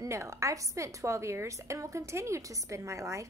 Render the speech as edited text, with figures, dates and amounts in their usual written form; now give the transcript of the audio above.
No, I've spent 12 years and will continue to spend my life.